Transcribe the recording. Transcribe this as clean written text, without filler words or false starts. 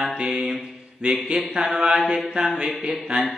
Vikkhittanuvā cittaṃ vikkhittañca.